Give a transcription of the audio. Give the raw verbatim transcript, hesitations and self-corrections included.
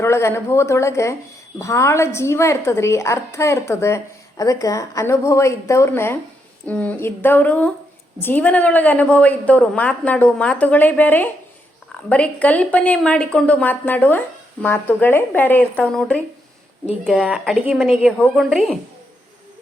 ಅದ್ರೊಳಗೆ ಅನುಭವದೊಳಗೆ ಭಾಳ ಜೀವ ಇರ್ತದೆ ರೀ, ಅರ್ಥ ಇರ್ತದೆ. ಅದಕ್ಕೆ ಅನುಭವ ಇದ್ದವ್ರನ್ನ ಇದ್ದವರು, ಜೀವನದೊಳಗೆ ಅನುಭವ ಇದ್ದವರು ಮಾತನಾಡುವ ಮಾತುಗಳೇ ಬೇರೆ, ಬರೀ ಕಲ್ಪನೆ ಮಾಡಿಕೊಂಡು ಮಾತನಾಡುವ ಮಾತುಗಳೇ ಬೇರೆ ಇರ್ತಾವೆ ನೋಡ್ರಿ. ಈಗ ಅಡುಗೆ ಮನೆಗೆ ಹೋಗೋಣ್ರಿ.